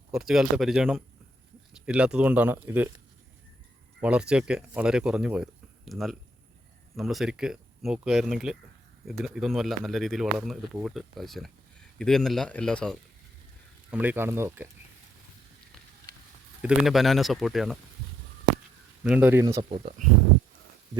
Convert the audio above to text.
കുറച്ച് കാലത്തെ പരിചരണം ഇല്ലാത്തതുകൊണ്ടാണ് ഇത് വളർച്ചയൊക്കെ വളരെ കുറഞ്ഞു പോയത്. എന്നാൽ നമ്മൾ ശരിക്ക് നോക്കുകയായിരുന്നെങ്കിൽ ഇതൊന്നുമല്ല, നല്ല രീതിയിൽ വളർന്ന് ഇത് പൂവിട്ട് കായ്ച്ചേനെ. ഇത് എന്നല്ല, എല്ലാ സാധനവും നമ്മളീ കാണുന്നതൊക്കെ. ഇത് പിന്നെ ബനാന സപ്പോർട്ടയാണ്, നീണ്ട ഒരു ഇനം സപ്പോർട്ട്. ഇത്.